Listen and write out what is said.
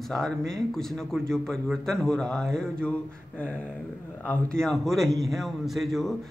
संसार में कुछ न कुछ जो परिवर्तन हो रहा है, जो आहुतियाँ हो रही हैं, उनसे जो।